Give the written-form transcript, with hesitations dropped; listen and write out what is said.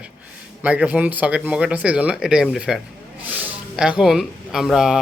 Microphone socket মকেট আছে, এই জন্য এটা এমপ্লিফায়ার। এখন আমরা